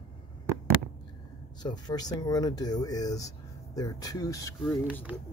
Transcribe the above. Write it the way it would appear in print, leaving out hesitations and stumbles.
So first thing we're going to do is, there are two screws that